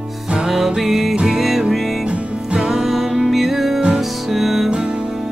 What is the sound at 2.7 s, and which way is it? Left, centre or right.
Music, centre.